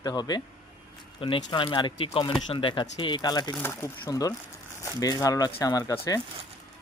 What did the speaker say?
হবে। তো নেক্সট আমি আরেকটি কম্বিনেশন দেখাচ্ছি। এই কালারটি কিন্তু খুব সুন্দর, বেশ ভালো লাগছে আমার কাছে।